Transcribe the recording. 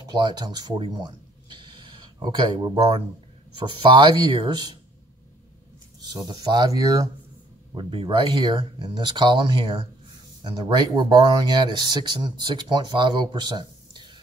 Multiply it times 41. Okay, we're borrowing for 5 years. So the 5-year would be right here in this column here. And the rate we're borrowing at is 6.50%.